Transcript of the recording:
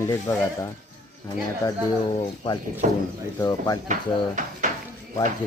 आणलेत बघा आता. आणि आता देव पालखी ठेवून इथं पालखी.